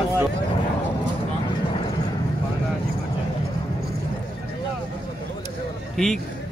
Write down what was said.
ठीक।